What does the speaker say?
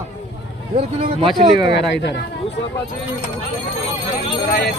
मछली वगैरह इधर है।